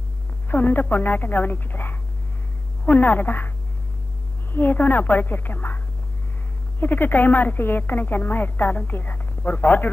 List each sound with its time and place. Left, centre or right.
0.5 s speech: left
6.8 s speech: left